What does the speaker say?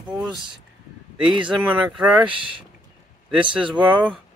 Apples. These I'm gonna crush. This as well.